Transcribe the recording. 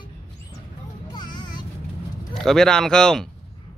Có biết ăn không?